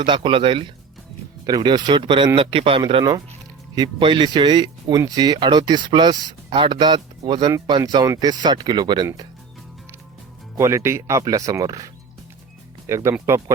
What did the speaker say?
दाखवला जाईल. तर व्हिडिओ शेवटपर्यंत नक्की पहा मित्रांनो. ही पहिली शेळी, उंची 38 प्लस, 8 दात, वजन 55 ते 60 किलोपर्यंत. क्वालिटी आपल्यासमोर, एकदम टॉप.